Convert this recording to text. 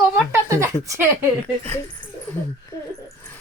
কোমরটা তো যাচ্ছে।